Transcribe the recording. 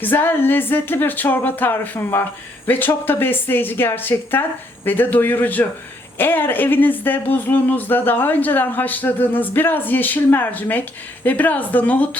Güzel, lezzetli bir çorba tarifim var ve çok da besleyici gerçekten ve de doyurucu. Eğer evinizde, buzluğunuzda daha önceden haşladığınız biraz yeşil mercimek ve biraz da nohut